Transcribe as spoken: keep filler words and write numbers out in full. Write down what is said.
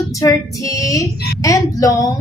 thirty and long.